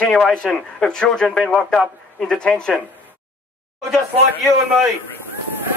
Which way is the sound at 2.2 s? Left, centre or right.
Centre.